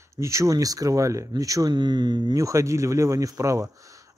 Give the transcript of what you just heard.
Ничего не скрывали, ничего не уходили влево, ни вправо.